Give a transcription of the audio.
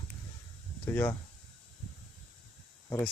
То я.